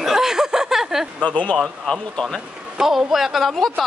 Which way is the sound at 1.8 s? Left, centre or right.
Centre.